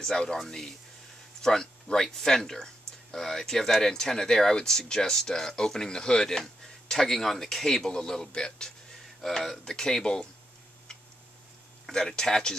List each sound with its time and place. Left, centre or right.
0.0 s speech: centre
11.8 s speech: centre